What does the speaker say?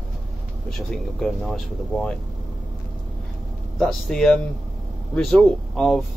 which I think will go nice with the white. That's the result of